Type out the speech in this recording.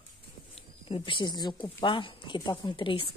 Ele precisa desocupar, que tá com 3